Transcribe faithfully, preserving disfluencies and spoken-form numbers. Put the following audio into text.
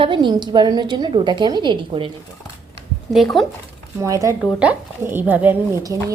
নিমকি বানানোর জন্য ডোটাকে আমি রেডি করে নেব। দেখুন, ময়দার ডোটা এইভাবে আমি মেখে নিয়ে।